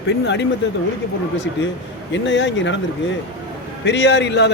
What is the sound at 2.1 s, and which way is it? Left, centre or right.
Speech, left.